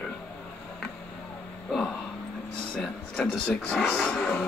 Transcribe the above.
Oh, it's 10 to 6. It's